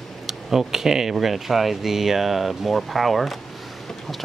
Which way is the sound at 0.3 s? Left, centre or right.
Centre.